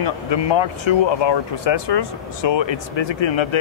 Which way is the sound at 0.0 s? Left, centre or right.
Left.